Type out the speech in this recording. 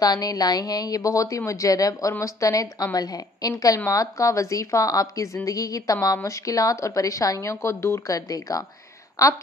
बताने लाए हैं। ये बहुत ही मुजर्रब और मुस्तनद अमल है। इन कलमात का वजीफ़ा आपकी ज़िंदगी की तमाम मुश्किलात और परेशानियों को दूर कर देगा। आप।